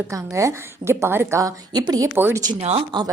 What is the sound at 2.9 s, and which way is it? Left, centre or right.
Speech, right.